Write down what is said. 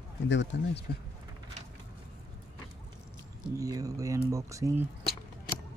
इधर बताना इस पर। ये हो गई अनबॉक्सिंग।